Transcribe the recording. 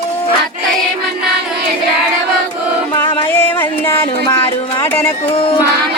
అత్త ఏమన్నాను ఎదురాడబోకు. మామ ఏమన్నాను మారు మాటనకు. మామ.